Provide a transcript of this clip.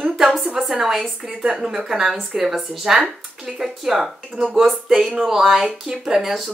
Então, se você não é inscrita no meu canal, inscreva-se já. Clica aqui, ó, no gostei, no like, pra me ajudar.